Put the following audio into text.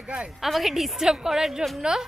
আমাকে ডিস্টার্ব করার জন্য।